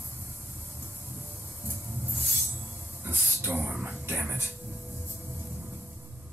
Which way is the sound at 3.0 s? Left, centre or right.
Right.